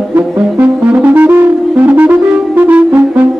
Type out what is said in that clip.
(no speech)